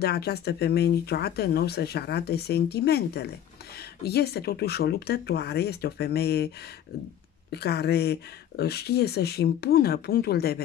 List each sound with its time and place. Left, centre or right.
0.0 s speech: left
7.5 s speech: left